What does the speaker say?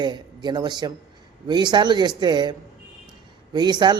జనవశ్యం, 1000 సార్లు చేస్తే 1000 సార్లు.